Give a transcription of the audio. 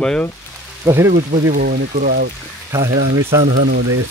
भयो। कसरी उत्पत्ति भयो भन्ने कुरो अब थाहा छैन। हामी सानो सानो हुँदा।